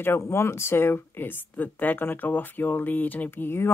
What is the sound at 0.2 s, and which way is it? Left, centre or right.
Speech, left.